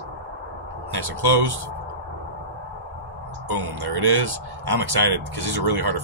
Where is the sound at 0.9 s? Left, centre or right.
Right.